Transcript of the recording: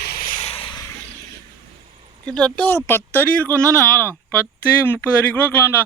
கிட்டத்தட்ட ஒரு 10 அடி இருக்கும் தானே ஆழம். 10 30 அடி கூட இருக்கலாம்டா.